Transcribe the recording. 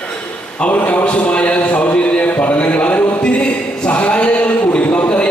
അവർക്ക് ആവശ്യമായ സൗജന്യ പഠനങ്ങൾ, അങ്ങനെ ഒത്തിരി സഹായങ്ങൾ കൂടി നമുക്കറിയാം.